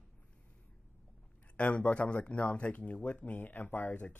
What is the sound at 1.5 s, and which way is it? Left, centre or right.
Speech, left.